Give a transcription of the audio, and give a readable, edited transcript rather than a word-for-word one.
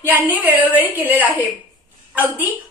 यांनी वेळोवेळी केलेला आहे. अगदी.